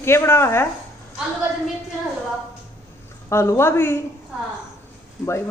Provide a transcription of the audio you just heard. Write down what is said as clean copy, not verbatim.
के बना है? आलू गाजर मेथी का हलवा। हलवा भी? हाँ। भाई।